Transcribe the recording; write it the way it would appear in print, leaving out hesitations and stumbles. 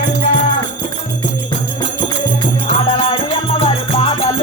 ఆటలాడి అమ్మవారి పాటలు.